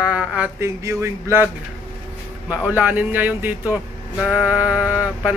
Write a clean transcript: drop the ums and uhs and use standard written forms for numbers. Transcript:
Ating viewing vlog. Maulanin ngayon dito na.